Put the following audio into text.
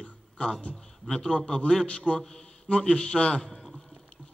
Кат Дмитро Павличко, ну і ще.